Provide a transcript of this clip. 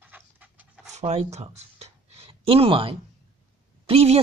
5000. In my previous